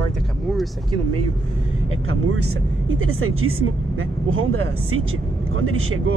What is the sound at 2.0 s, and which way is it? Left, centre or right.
Speech, right.